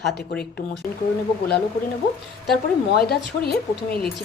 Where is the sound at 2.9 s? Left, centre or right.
Left.